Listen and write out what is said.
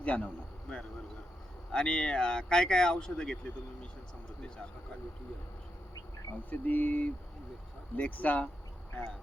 जाणवला. बरं बरं बरं आणि काय काय औषधं घेतली तुम्ही मिशन समृद्धीच्या अंतर्गत? औषधी लेक्सा.